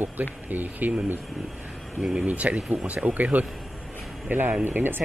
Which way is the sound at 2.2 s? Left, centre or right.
Right.